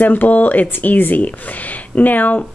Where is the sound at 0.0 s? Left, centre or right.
Left.